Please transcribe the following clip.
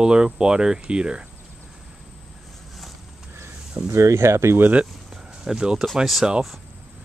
Solar water heater. I'm very happy with it. I built it myself.